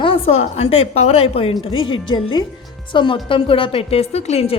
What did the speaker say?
So అంటే power అయిపోయి ఉంటుంది హిట్ జెల్ది. సో మొత్తం కూడా పెట్టేస్తూ క్లీన్.